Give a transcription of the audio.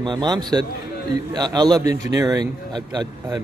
My mom said, I loved engineering. I